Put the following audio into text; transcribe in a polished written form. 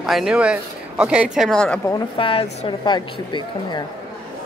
I knew it. Okay, Tamerlan, a bona fide certified Cupid. Come here.